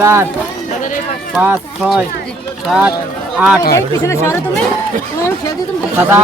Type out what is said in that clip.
4 5 6 7 8।